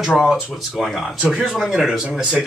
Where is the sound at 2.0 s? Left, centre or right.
Centre.